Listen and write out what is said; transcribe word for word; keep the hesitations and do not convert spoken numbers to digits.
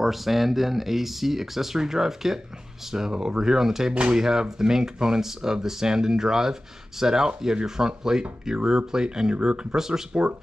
Our Sanden A C accessory drive kit. So over here on the table we have the main components of the Sanden drive set out. You have your front plate, your rear plate, and your rear compressor support.